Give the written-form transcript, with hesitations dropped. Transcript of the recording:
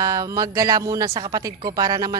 Maggala muna sa kapatid ko para naman.